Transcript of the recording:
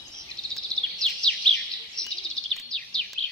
(no speech)